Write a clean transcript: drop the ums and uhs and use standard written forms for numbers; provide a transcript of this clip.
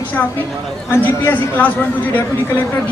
પરીક્ષા આપી અને GPSC class 1 2 જે ડેપ્યુટી કલેક્ટર.